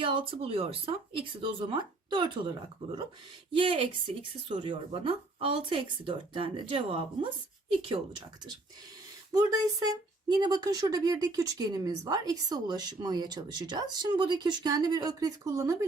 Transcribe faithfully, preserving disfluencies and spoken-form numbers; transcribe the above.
altı buluyorsam x'i de o zaman dört olarak bulurum. Y eksi x'i soruyor bana. altı eksi dörtten de cevabımız iki olacaktır. Burada ise yine bakın şurada bir dik üçgenimiz var. X'e ulaşmaya çalışacağız. Şimdi bu dik üçgende bir öklit kullanabiliriz.